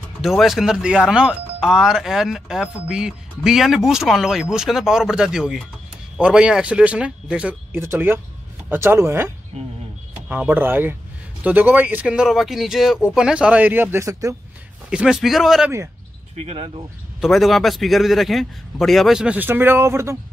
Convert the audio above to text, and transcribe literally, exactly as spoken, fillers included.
देखो भाई इसके अंदर आ रहा ना R N F B B यानी बूस्ट मान लो भाई, बूस्ट के अंदर पावर बढ़ जाती होगी। और भाई यहाँ एक्सेलरेशन है, देख सकते, ये तो चल गया, अच्छा चालू है, हाँ बढ़ रहा है। तो देखो भाई इसके अंदर और बाकी नीचे ओपन है सारा एरिया, आप देख सकते हो। इसमें स्पीकर वगैरह भी है, स्पीकर है दो। तो भाई देखो यहाँ पे स्पीकर भी दे रखे हैं, बढ़िया भाई। इसमें सिस्टम भी लगा हुआ फिर तो।